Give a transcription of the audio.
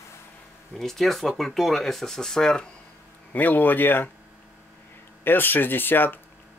Министерство культуры СССР, Мелодия, С-60.